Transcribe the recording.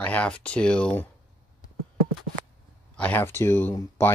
I have to buy